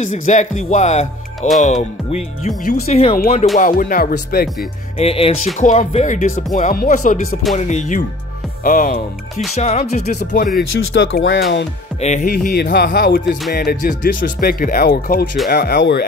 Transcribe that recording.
Is exactly why you sit here and wonder why we're not respected. And Shakur, I'm very disappointed. I'm more so disappointed in you. Keyshawn, I'm just disappointed that you stuck around and he and ha ha with this man that just disrespected our culture, our